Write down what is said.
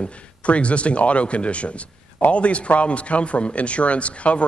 Pre-existing auto conditions. All these problems come from insurance covering.